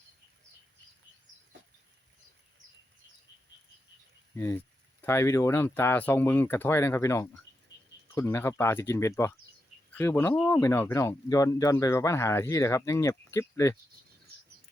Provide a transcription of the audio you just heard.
นี่ถ่ายวิดีโอน้ำตาซองมึงกระท้อยนะครับพี่น้อง ทุนนะครับปลาจะกินเบ็ดบ่ คือบ่เนาะพี่น้องพี่น้องย้อนไปประมาณ5 นาทีเลยครับยังเงียบกริบเลย